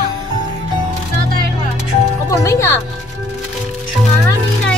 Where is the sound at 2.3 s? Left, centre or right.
Centre.